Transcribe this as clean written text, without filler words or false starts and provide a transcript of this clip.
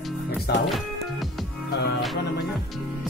Next tahu apa namanya?